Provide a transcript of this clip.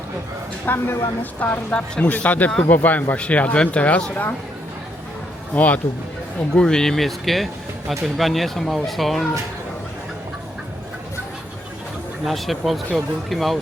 Tam była musztarda przepyszna. Musztardę próbowałem właśnie, jadłem teraz. Dobra. O, a tu ogóry niemieckie, a to chyba nie są małosolne. Nasze polskie ogórki mało.